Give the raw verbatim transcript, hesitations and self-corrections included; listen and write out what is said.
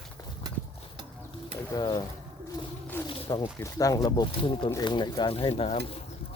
แล้วก็ ต้องติดตั้งระบบพึ่งตนเองในการให้น้ำ